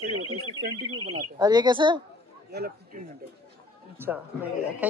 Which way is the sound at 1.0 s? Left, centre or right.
Centre.